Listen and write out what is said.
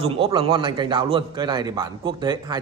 Dùng ốp là ngon lành cành đào luôn. Cây này thì bản quốc tế.